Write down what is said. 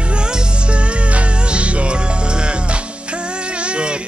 Shorty back. Sub.